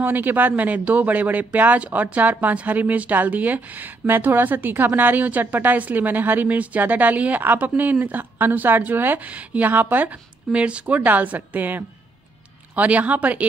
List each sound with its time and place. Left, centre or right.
0.0 s a woman's voice: right
4.1 s a woman's voice: right
9.3 s a woman's voice: right